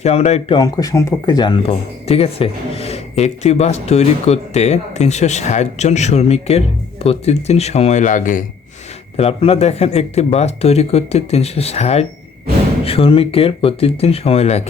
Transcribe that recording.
আমরা একটি অঙ্ক সম্পর্কে জানব, ঠিক আছে? একটি বাস তৈরি করতে 360 জন শ্রমিকের প্রতিদিন সময় লাগে। তাহলে আপনারা দেখেন, একটি বাস তৈরি করতে 360 শ্রমিকের প্রতিদিন সময় লাগে।